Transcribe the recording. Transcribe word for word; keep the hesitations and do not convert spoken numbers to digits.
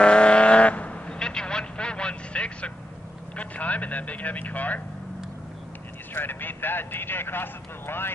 fifty-one four one six, a good time in that big heavy car. And he's trying to beat that. D J crosses the line.